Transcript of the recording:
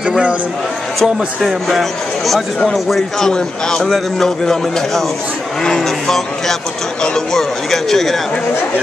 Around him. So I'm gonna stand back. I just want to wave to him and let him know that I'm in the house. The funk capital of the world. You gotta check it out.